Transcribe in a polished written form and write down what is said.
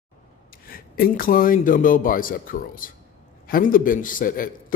Incline dumbbell bicep curls. Having the bench set at